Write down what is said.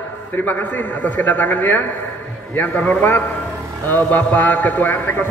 Terima kasih atas kedatangannya. Yang terhormat Bapak Ketua RT.